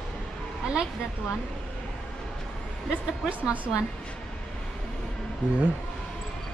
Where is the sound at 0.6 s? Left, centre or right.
Right.